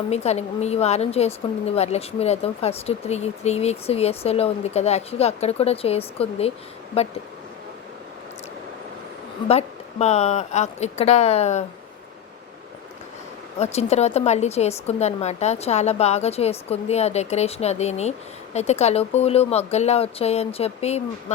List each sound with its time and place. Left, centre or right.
0.1 s a woman's voice: left
9.5 s a woman's voice: left
13.6 s a woman's voice: left